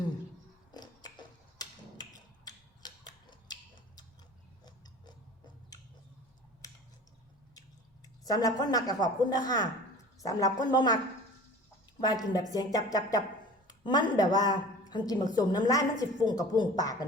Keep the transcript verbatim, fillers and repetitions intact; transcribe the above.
สำหรับคนมักก็ขอบคุณนะคะสำหรับคนบ่มัก ว่ากินแบบเสียงจับจับจับมันแบบว่าคันกินบักสมน้ำลายมันสิฟุ้งกับพุ่งปากกัน